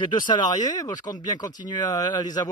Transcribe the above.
J'ai deux salariés, je compte bien continuer à les avoir.